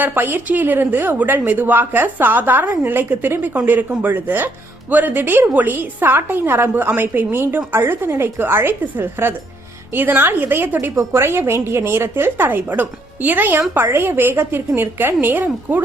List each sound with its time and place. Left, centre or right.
0.0 s a woman's voice: right